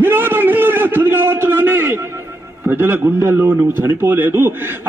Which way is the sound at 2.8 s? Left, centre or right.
Right.